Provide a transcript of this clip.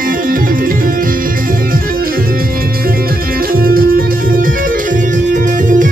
(no speech)